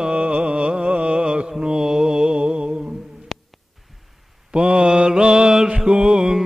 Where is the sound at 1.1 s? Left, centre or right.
Right.